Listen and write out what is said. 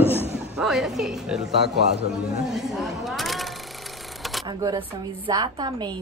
Foi aqui. Ele tá quase ali, né? Agora são exatamente